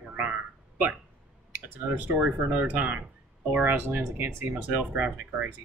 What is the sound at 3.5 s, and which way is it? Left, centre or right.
Speech, right.